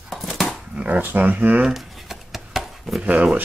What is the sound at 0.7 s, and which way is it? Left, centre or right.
Speech, right.